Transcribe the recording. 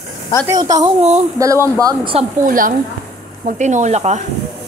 Ate, utahong oh. Dalawang bag, 10 lang. Magtinola ka.